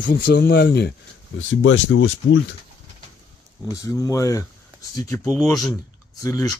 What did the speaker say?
Функціональні. Ось і бачите, ось пульт. Ось він має стільки положень, це ліжко.